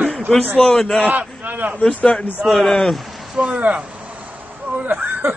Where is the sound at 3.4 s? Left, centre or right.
Right.